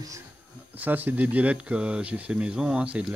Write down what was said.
Ça, c'est des biellettes que j'ai fait maison, hein. C'est de